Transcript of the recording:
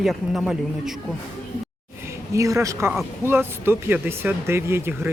Як на малюночку. Іграшка акула 159 гривень.